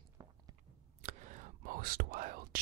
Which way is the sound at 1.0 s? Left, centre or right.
Right.